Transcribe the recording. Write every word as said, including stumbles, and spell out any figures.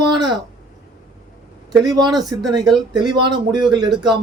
தெளிவான சிந்தனைகள், தெளிவான முடிவுகள் எடுக்காமல்.